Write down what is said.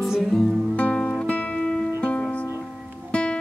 (no speech)